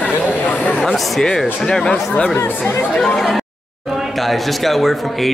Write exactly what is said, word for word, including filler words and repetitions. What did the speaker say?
I'm scared. I never met a celebrity before. Guys, just got word from eighty.